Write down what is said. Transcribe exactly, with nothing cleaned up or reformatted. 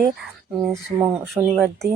শনিবার দিন।